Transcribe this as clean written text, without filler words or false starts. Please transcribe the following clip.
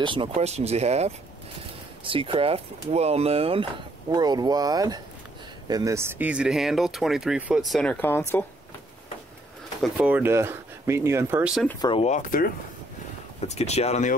Additional questions you have. Secraft, well known worldwide in this easy to handle 23-foot center console. Look forward to meeting you in person for a walkthrough. Let's get you out on the